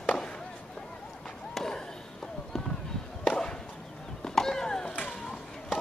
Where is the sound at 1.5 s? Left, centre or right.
Centre.